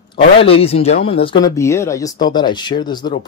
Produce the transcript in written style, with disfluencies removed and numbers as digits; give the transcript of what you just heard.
All right, ladies and gentlemen, that's going to be it. I just thought that I'd share this little